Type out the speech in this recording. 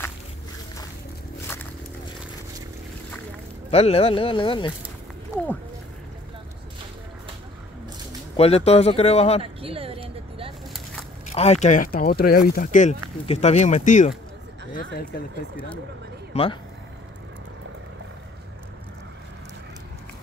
Dale, dale, dale, dale. ¿Cuál de todos esos querés bajar? Aquí le deberían de tirar. Ay, que allá está otro, ya viste aquel, que está bien metido. Ese es el que le estoy tirando. ¿Más?